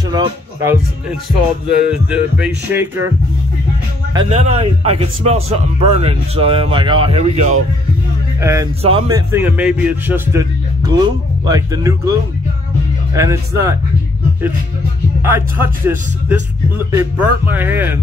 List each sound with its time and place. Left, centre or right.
0.1 s speech: centre
1.7 s music: centre
4.1 s a man's voice: right
8.4 s speech: centre
11.4 s speech: centre
15.2 s speech: centre